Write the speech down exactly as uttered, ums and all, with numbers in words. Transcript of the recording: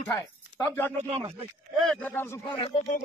उठाए तब जाकर।